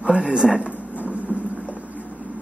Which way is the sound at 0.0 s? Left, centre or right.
Right.